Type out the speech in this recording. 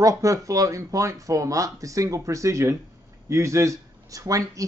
Proper floating point format for single precision uses 20.